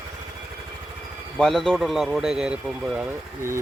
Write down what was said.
വലതോടുള്ള റോഡേ കയറി പോകുമ്പോഴാണ് ഈ